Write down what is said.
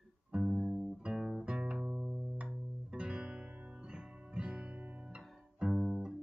(no speech)